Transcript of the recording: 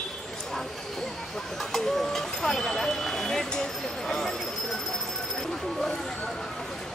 కదా.